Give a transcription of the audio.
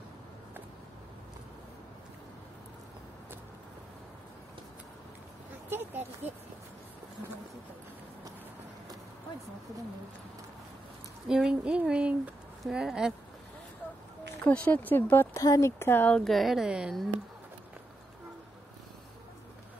Earring, earring. We're at Košice Botanical Garden.